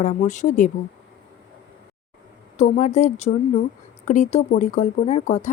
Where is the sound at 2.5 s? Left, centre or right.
Left.